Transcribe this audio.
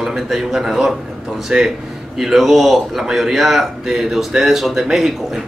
Solamente hay un ganador. Entonces, y luego la mayoría de ustedes son de México.